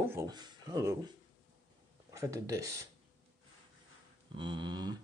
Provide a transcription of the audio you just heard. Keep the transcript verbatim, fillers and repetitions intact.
Oval. Hello. What if I did this? Mm.